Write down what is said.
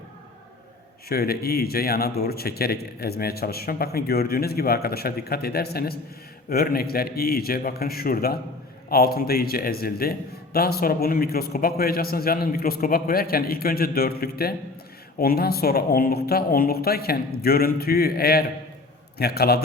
Şöyle iyice yana doğru çekerek ezmeye çalışacağım. Bakın gördüğünüz gibi arkadaşlar, dikkat ederseniz örnekler iyice, bakın şurada altında iyice ezildi. Daha sonra bunu mikroskoba koyacaksınız. Yalnız mikroskoba koyarken ilk önce dörtlükte, ondan sonra onlukta, onluktayken görüntüyü eğer yakaladı.